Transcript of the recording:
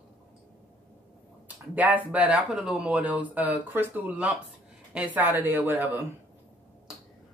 That's better. I put a little more of those crystal lumps inside of there, whatever.